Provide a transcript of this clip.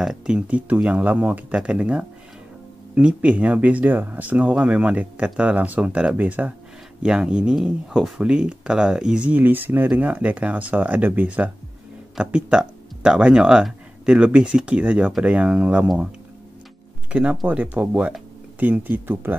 Tin T2 yang lama kita akan dengar nipisnya bass dia. Setengah orang memang dia kata langsung tak ada bass lah. Yang ini hopefully kalau easy listener dengar, dia akan rasa ada bass lah. Tapi tak banyak lah. Dia lebih sikit saja pada yang lama. Kenapa mereka buat Tin T2 Plus?